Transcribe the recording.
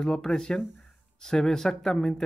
Lo aprecian, se ve exactamente.